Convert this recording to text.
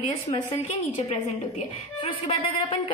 Muscle के नीचे present होती है। फिर उसके बाद अगर अपन